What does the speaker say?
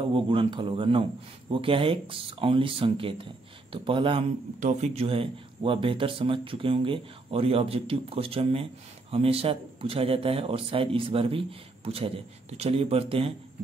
वो गुणनफल होगा 9। वो क्या है, एक ओनली संकेत है। तो पहला हम टॉपिक जो है वह बेहतर समझ चुके होंगे और ये ऑब्जेक्टिव क्वेश्चन में हमेशा पूछा जाता है और शायद इस बार भी पूछा जाए। तो चलिए बढ़ते हैं।